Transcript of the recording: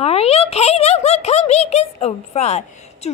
Are you okay? Oh, fry.